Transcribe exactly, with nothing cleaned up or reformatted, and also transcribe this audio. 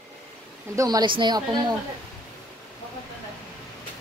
Ando, umalis na yung apo mo.